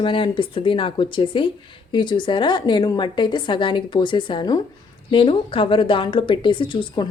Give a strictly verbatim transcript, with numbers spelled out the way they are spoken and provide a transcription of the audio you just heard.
అనిపిస్తుంది నాకు వచ్చేసి. ఇవి చూసారా, నేను మట్టి అయితే సగానికి పోసేసాను. నేను కవర్ దాంట్లో పెట్టేసి చూసుకుంటున్నాను.